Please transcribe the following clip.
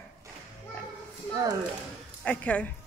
Oh, Echo.